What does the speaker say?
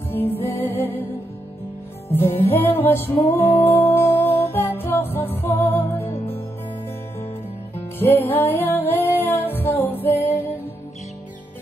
חיוור, והם רשמו בתוך החול, כשהירח העובר.